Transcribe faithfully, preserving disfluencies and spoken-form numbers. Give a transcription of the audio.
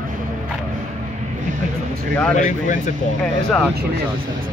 Cosa vuoi fare? A livello musicale, Quali influenze porta? Eh, esatto, esatto.